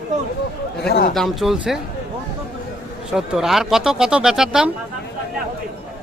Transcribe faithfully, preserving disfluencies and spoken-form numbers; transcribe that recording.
এটা কিন্তু দাম চলছে সত্তর। আর কত কত বেচার দাম?